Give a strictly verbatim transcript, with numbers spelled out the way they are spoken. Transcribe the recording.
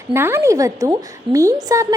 ನಾನಿವತ್ತು ಮೀನು ಸಾರನ್ನ.